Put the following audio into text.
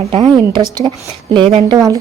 ఇంట్రెస్ట్గా. లేదంటే వాళ్ళకి.